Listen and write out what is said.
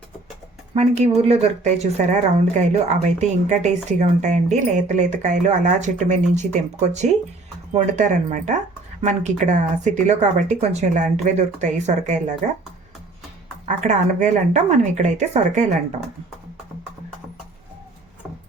మనకి ఊర్లో దొరుకుతాయి చూసారా రౌండ్ కాయలు, అవైతే ఇంకా టేస్టీగా ఉంటాయండి. లేత లేత కాయలు అలా చెట్టు మీద నుంచి తెంపుకొచ్చి వండుతారనమాట. మనకి ఇక్కడ సిటీలో కాబట్టి కొంచెం ఇలాంటివే దొరుకుతాయి సొరకాయలాగా. అక్కడ ఆనపకాయలు అంటాం, మనం ఇక్కడైతే సొరకాయలు అంటాం.